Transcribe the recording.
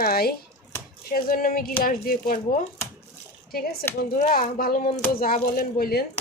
নাই, সেজন্য আমি গিলাস দিয়ে করব। ঠিক আছে বন্ধুরা, ভালো মন্দ যা বলেন বললেন।